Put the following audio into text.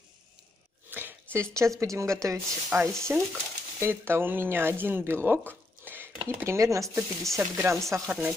Сейчас будем готовить айсинг. Это у меня один белок и примерно 150 грамм сахарной